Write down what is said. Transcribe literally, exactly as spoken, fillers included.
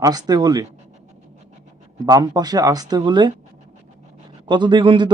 আসতে হলে, বাম পাশে আসতে হলে কত দিয়ে গুণ দিতে?